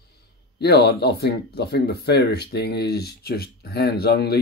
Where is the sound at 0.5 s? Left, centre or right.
Left.